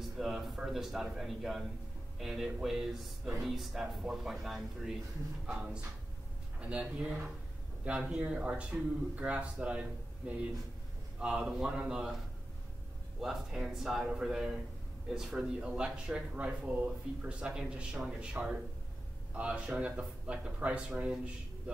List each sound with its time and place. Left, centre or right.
0.2 s a sound: centre
0.6 s speech: centre
6.6 s speech: centre
13.2 s speech: centre